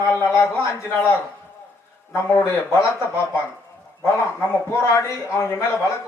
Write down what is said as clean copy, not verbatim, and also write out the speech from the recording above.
4 நாளாகும், 5 நாளாகும். நம்மளுடைய பலத்தை பார்ப்பாங்க. பலம் நம்ம போராடி அவங்க மேல வழக்கு.